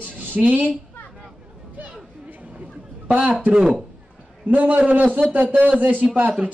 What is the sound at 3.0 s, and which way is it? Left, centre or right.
Speech, right.